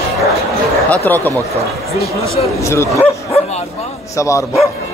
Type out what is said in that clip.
هات رقمك طيب. 012 012 74 74.